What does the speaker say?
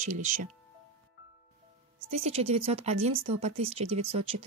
Училища. С 1911 по 1914.